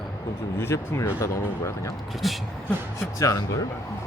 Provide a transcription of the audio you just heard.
그럼 지금 유제품을 여기다 넣어놓은 거야 그냥? 그렇지. 쉽지 않은 걸?